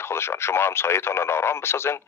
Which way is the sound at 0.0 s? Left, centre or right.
Left.